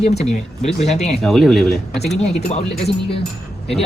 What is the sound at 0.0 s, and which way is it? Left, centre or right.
Speech, left.